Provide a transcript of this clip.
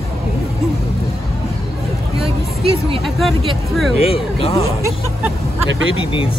You're like, excuse me, I've got to get through. Ew, gosh. My baby needs